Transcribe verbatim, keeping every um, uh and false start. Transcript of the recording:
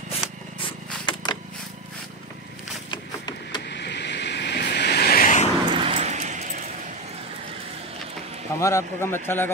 हमारा आपको काम अच्छा लगा।